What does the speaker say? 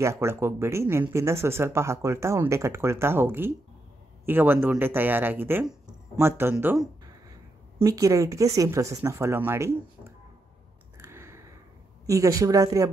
ಹಾಕ್ಕೊಳಕ್ಕೆ ಹೋಗಬೇಡಿ, ನೆನಪಿಂದ ಸ್ವಲ್ಪ ಸ್ವಲ್ಪ ಹಾಕ್ಕೊಳ್ತಾ ಉಂಡೆ ಕಟ್ಕೊಳ್ತಾ ಹೋಗಿ. ಈಗ ಒಂದು ಉಂಡೆ ತಯಾರಾಗಿದೆ. ಮತ್ತೊಂದು ಮಿಕ್ಕಿರೋ ಹಿಟ್ಟಿಗೆ ಸೇಮ್ ಪ್ರೊಸೆಸ್ನ ಫಾಲೋ ಮಾಡಿ. ಈಗ ಶಿವರಾತ್ರಿ ಹಬ್ಬ.